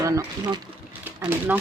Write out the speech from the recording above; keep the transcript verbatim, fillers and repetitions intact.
แล้วเนาะเนาะ อันน้อง